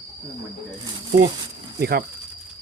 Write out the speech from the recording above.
ผู้มั่นใจให้ ปูนี่ครับ